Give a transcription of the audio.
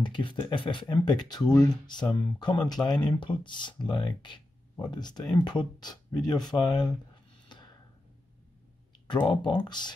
Give the FFmpeg tool some command line inputs, like what is the input video file, drawbox.